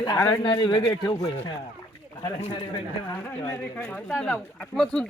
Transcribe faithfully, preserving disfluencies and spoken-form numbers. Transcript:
आरडणारे वेगळे ठेवू. आतमधून.